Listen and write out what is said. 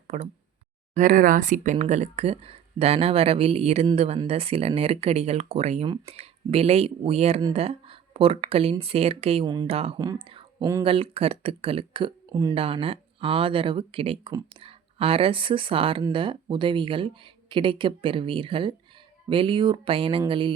ஏற்படும். மகர ராசி பெண்களுக்கு தனவரவில் இருந்து வந்த சில நெருக்கடிகள் குறையும். விலை உயர்ந்த பொருட்களின் சேர்க்கை உண்டாகும். உங்கள் கருத்துக்களுக்கு உண்டான ஆதரவு கிடைக்கும். அரசு சார்ந்த உதவிகள் கிடைக்கப் பெறுவீர்கள். வெளியூர் பயணங்களில்.